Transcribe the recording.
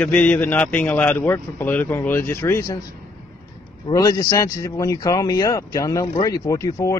A video of it not being allowed to work for political and religious reasons. Religious sensitive when you call me up. John Melton Brady, 424.